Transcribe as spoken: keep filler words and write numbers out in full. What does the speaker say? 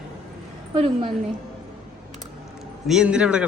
ഒരു ഉമ്മ. നീ എന്തിനാ ഇവിടെ?